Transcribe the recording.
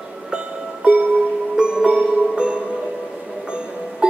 (no speech)